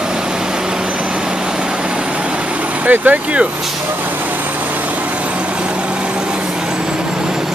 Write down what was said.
Hey, thank you.